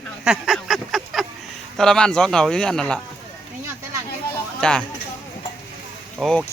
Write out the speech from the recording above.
ทรมานสองเฒ่าอยู่เฮือนนั่นล่ะ จ้า โอเค